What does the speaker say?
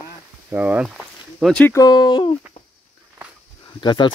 Cabal. Don Chico. Acá está el